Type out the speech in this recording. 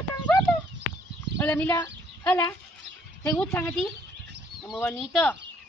Tan guapo. Hola, Mila. Hola. ¿Te gustan a ti? Es muy bonito.